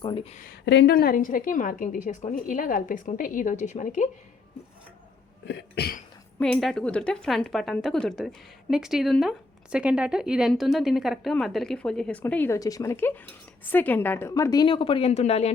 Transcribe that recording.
2.5 ఇంచులకి మార్కింగ్ తీసేసుకొని ఇలా కలిపేసుకుంటే ఇది వచ్చేసి మనకి మెయిన్ డాట్ కుదిరితే ఫ్రంట్ పార్ట్ అంతా కుదురుతుంది. నెక్స్ట్ ఇది ఉందా సెకండ్ డాట్, ఇది ఎంత ఉందో దీన్ని కరెక్ట్గా మధ్యలోకి ఫోల్డ్ చేసేసుకుంటే ఇది వచ్చేసి మనకి సెకండ్ డాట్. మరి దీని యొక్క పొడుగు ఎంత ఉండాలి?